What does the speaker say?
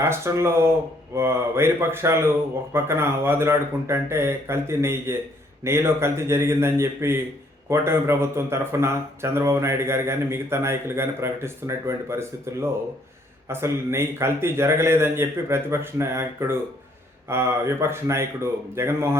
రాష్ట్రంలో వైరిపక్షాలు ఒక పక్కన వాదులాడుకుంటుంటే కల్తీ నెయ్యిలో కల్తీ జరిగిందని చెప్పి కూటమి ప్రభుత్వం తరఫున చంద్రబాబు నాయుడు గారు కానీ మిగతా నాయకులు కానీ ప్రకటిస్తున్నటువంటి పరిస్థితుల్లో అసలు నెయ్యి కల్తీ జరగలేదని చెప్పి ప్రతిపక్ష నాయకుడు విపక్ష నాయకుడు జగన్మోహన్.